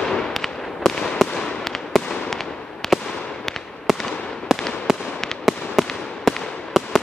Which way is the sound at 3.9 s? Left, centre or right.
Centre.